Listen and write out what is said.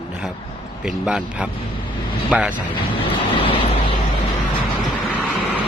นะครับ เป็นบ้านพัก บ้านอาศัย